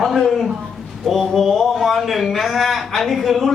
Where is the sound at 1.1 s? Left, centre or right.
Centre.